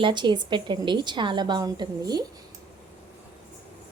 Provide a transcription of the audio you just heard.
ఇలా చేసి పెట్టండి, చాలా బాగుంటుంది.